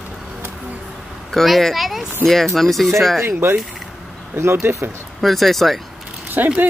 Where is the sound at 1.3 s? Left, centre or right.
Centre.